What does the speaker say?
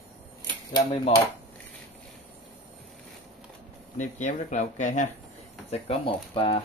Là 11. Neo chéo rất là ok ha. Sẽ có một.